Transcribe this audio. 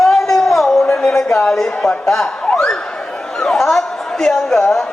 ನಿಮ್ಮ ಅವನ ನಿನ್ನ ಗಾಳಿ ಪಟ ಹತ್ತಿ ಹಂಗ.